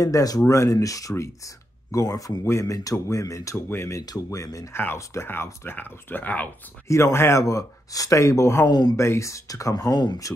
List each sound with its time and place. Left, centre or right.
0.0 s speech: left
3.5 s speech: left
4.0 s speech: left
4.9 s speech: left
6.9 s speech: left
7.4 s speech: left
8.6 s speech: left
8.9 s speech: left
9.9 s speech: left